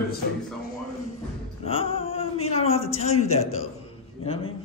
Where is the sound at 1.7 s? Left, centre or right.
Centre.